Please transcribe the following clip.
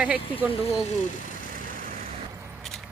ಹೆಕ್ಕಿಕೊಂಡು ಹೋಗುವುದು.